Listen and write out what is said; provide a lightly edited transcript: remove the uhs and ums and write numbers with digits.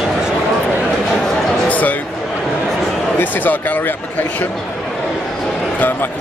So this is our gallery application. I can